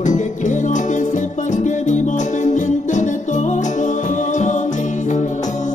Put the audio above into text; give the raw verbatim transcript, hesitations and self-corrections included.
Porque quiero que sepas que vivo pendiente de todo.